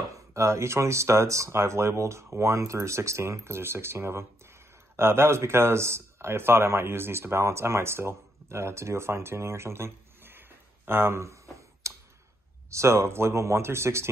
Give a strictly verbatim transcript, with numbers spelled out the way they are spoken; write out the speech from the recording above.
Uh, each one of these studs I've labeled one through sixteen, because there's sixteen of them. Uh, that was because I thought I might use these to balance. I might still, uh, to do a fine tuning or something. Um, so I've labeled them one through sixteen.